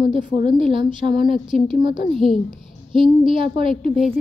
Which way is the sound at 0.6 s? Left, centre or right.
Right.